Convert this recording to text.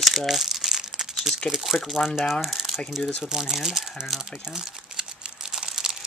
Just get a quick rundown. If I can do this with one hand. I don't know if I can.